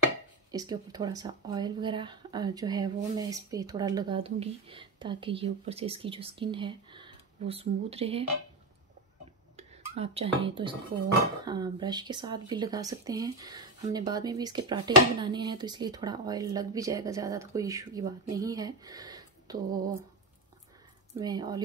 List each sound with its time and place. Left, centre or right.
0.5 s speech: centre
9.6 s speech: right
21.2 s speech: centre